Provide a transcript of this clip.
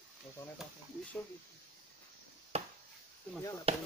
Iso.